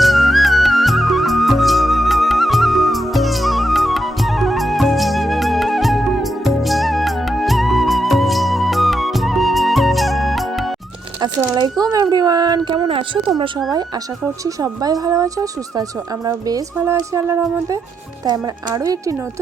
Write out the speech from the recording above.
আসসালামু আলাইকুম এভরিওয়ান, কেমন আছো তোমরা সবাই? আশা করছি সবাই ভালো আছো, সুস্থ আছো। আমরাও বেশ ভালো আছি আল্লাহর রহমতে। তাই আমরা আরও একটি নতুন